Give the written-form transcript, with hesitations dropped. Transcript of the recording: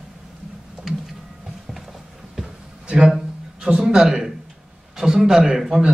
제가 초승달을 보면서.